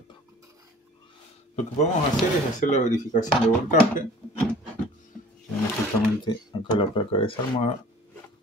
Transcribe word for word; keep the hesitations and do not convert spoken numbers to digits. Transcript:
Lo que podemos hacer es hacer la verificación de voltaje. Tenemos justamente acá la placa desarmada.